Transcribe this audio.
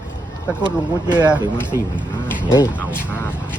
ตะกรุดหลวงปู่เจือ ซื้อมา4,500 เฮ้ย เอา5,000